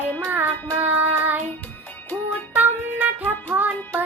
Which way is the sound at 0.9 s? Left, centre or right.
Right.